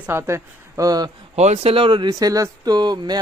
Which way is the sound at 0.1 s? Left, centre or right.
Right.